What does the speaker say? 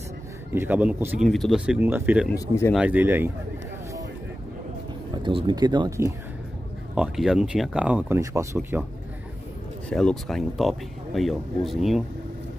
A gente acaba não conseguindo vir toda segunda-feira nos quinzenais dele aí. Mas tem uns brinquedão aqui. Ó, aqui já não tinha carro quando a gente passou aqui, ó. Cê é louco, os carrinhos top. Aí, ó, golzinho.